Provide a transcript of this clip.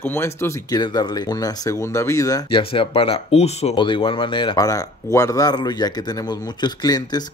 Como estos, si quieres darle una segunda vida, ya sea para uso o de igual manera para guardarlo, ya que tenemos muchos clientes.